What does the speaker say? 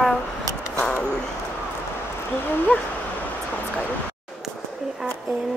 And yeah, that's how it's going. We are in